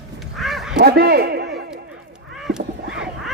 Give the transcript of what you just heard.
10.